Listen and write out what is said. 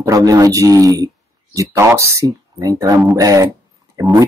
Problema de tosse, né? Então é muito.